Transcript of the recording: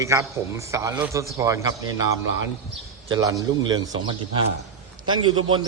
ครับผมสารรถทศพรครับในนามร้านจรัญรุ่งเรือง 2015 ตั้งอยู่ตำบล